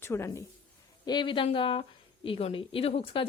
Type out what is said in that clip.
చూడండి ఏ విధంగా. ఇగోండి, ఇది హుక్స్గా.